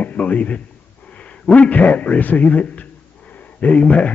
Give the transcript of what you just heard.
Believe it. We can't receive it. Amen.